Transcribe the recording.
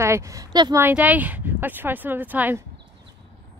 So never mind, eh? I'll try some other time.